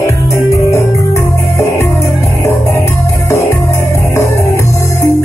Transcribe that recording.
(no speech)